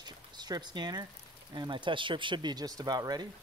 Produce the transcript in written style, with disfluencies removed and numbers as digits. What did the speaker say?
Strip scanner, and my test strip should be just about ready.